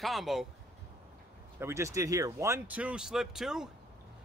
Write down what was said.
Combo that we just did here. 1, 2, slip 2.